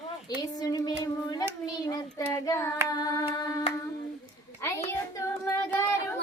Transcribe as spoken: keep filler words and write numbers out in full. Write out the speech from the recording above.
యేసుని మేము నమ్మినంతగా. అయ్యో తోమగారు.